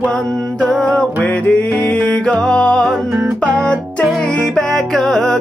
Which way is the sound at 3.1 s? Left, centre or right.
Centre.